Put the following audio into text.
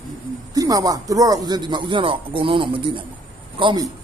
သိမှာပါသူတို့ကတော့ဦးဇင်းသိမှာဦးဇင်းတော့အကုန်လုံးတော့မသိနိုင်ပါဘူးကောင်းပြီ။